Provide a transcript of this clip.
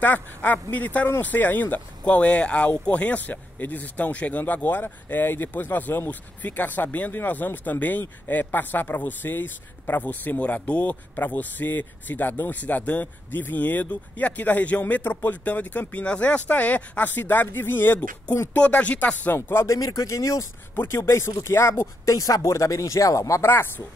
A militar eu não sei ainda qual é a ocorrência, eles estão chegando agora, e depois nós vamos ficar sabendo e nós vamos também passar para vocês, para você morador, para você cidadão e cidadã de Vinhedo e aqui da região metropolitana de Campinas. Esta é a cidade de Vinhedo, com toda a agitação. Claudemir Quick News, porque o beiço do quiabo tem sabor da berinjela. Um abraço!